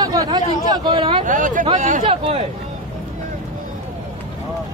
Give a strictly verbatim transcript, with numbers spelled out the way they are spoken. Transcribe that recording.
过，他真正过来，他真正过。